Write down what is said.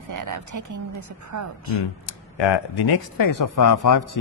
Of taking this approach? The next phase of 5G.